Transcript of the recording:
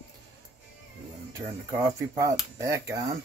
We're going to turn the coffee pot back on.